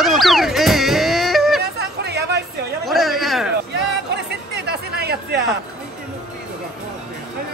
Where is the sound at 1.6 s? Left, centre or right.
Right.